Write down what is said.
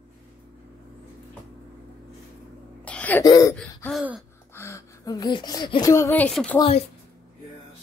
I'm good. Do you have any supplies? Yes.